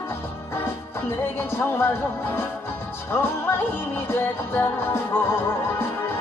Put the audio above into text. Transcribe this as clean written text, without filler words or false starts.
내겐 정말로 정말 힘이 됐다고.